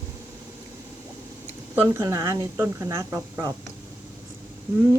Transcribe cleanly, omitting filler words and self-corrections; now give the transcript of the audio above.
ต้นคะน้านี่ต้นคะน้ากรอบๆ